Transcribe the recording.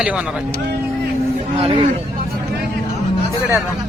खाली होणार आहे तिकडे आता.